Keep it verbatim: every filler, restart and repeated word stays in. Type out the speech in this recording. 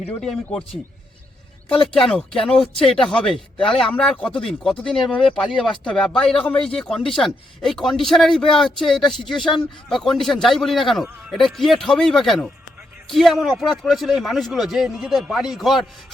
ভিডিওটি আমি করছি। তাহলে কেন কেন হচ্ছে এটা হবে? তাহলে আমরা আর কতদিন কতদিন এভাবে পালিয়ে বাঁচতে হবে? বা এরকম এই যে কন্ডিশন, এই কন্ডিশনারই বা হচ্ছে এটা সিচুয়েশান বা কন্ডিশন যাই বলি না কেন, এটা ক্রিয়েট হবেই বা কেন? কি এমন অপরাধ করেছিল এই মানুষগুলো যে নিজেদের বাড়ি ঘর?